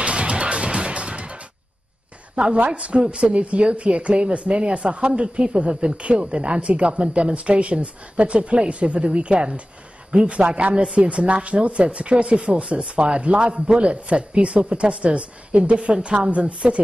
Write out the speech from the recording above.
Now, rights groups in Ethiopia claim as many as 100 people have been killed in anti-government demonstrations that took place over the weekend. Groups like Amnesty International said security forces fired live bullets at peaceful protesters in different towns and cities.